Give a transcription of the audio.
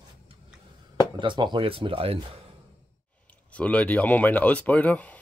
Und das machen wir jetzt mit allen. So Leute, hier haben wir meine Ausbeute.